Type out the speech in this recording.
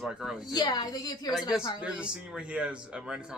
iCarly too. Yeah, I think he appears in iCarly. There's a scene where he has a Miranda.